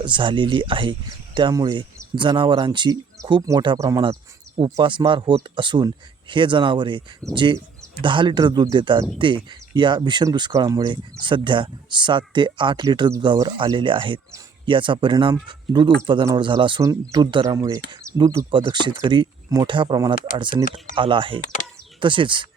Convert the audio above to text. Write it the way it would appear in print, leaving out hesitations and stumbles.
झालेली आहे. त्यामुळे जनावरांची खूप मोठ्या प्रमाणात उपासमार होत असून हे जनावरे जे 10 लिटर दूध देतात ते या भीषण दुष्काळामुळे सध्या 7 ते 8 लिटर दुधावर आलेले आहेत. याचा परिणाम दूध उत्पादनावर झाला असून दूध दरामुळे दूध उत्पादक शेतकरी मोठ्या प्रमाणात अडचणीत आला आहे. तसेच.